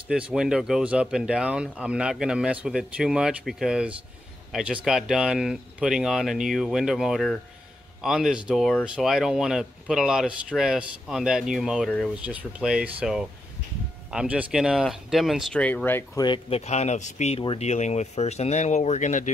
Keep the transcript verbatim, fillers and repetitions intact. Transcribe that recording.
This window goes up and down. I'm not gonna mess with it too much because I just got done putting on a new window motor on this door, so I don't wanna put a lot of stress on that new motor. It was just replaced, so I'm just gonna demonstrate right quick the kind of speed we're dealing with first, and then what we're gonna do.